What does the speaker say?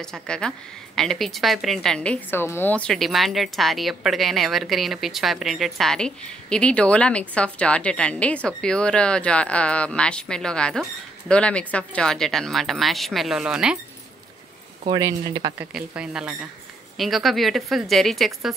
చక్కగా. And Pichwai print అండి. So most demanded sari, ఎప్పటికైనా ever green Pichwai printed sari. ఇది డోలా mix of georgette అండి. So pure mash మెల్లో కాదు, డోలా mix of georgette అనమాట. మ్యాష్ మెల్లోలోనే కోడ్ ఏంటండి పక్కకి వెళ్ళిపోయింది అలాగా. ఇంకొక బ్యూటిఫుల్ జెరీ చెక్స్తో.